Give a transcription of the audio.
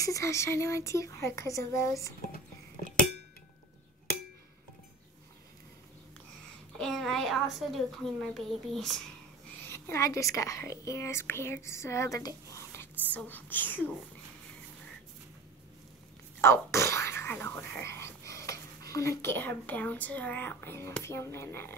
This is how shiny my teeth are because of those. And I also do clean my babies. And I just got her ears pierced the other day. It's so cute. Oh, I forgot to hold her head. I'm gonna get her bouncer out in a few minutes.